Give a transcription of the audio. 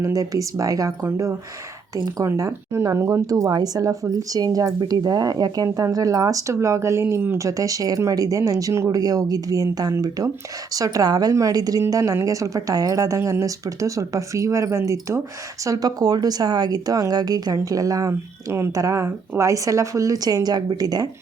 ಒಂದೊಂದೇ ಪೀಸ್ ಬಾಯಿಗೆ ಹಾಕ್ಕೊಂಡು ತಿನ್ಕೊಂಡ. ನನಗಂತೂ ವಾಯ್ಸೆಲ್ಲ ಫುಲ್ ಚೇಂಜ್ ಆಗಿಬಿಟ್ಟಿದೆ. ಯಾಕೆ ಅಂತಂದರೆ ಲಾಸ್ಟ್ ವ್ಲಾಗಲ್ಲಿ ನಿಮ್ಮ ಜೊತೆ ಶೇರ್ ಮಾಡಿದ್ದೆ, ನಂಜನಗೂಡಿಗೆ ಹೋಗಿದ್ವಿ ಅಂತ ಅಂದ್ಬಿಟ್ಟು. ಸೊ ಟ್ರಾವೆಲ್ ಮಾಡಿದ್ರಿಂದ ನನಗೆ ಸ್ವಲ್ಪ ಟಯರ್ಡ್ ಆದಂಗೆ ಅನ್ನಿಸ್ಬಿಡ್ತು. ಸ್ವಲ್ಪ ಫೀವರ್ ಬಂದಿತ್ತು, ಸ್ವಲ್ಪ ಕೋಲ್ಡು ಸಹ ಆಗಿತ್ತು. ಹಂಗಾಗಿ ಗಂಟ್ಲೆಲ್ಲ ಒಂಥರ ವಾಯ್ಸೆಲ್ಲ ಫುಲ್ಲು ಚೇಂಜ್ ಆಗಿಬಿಟ್ಟಿದೆ.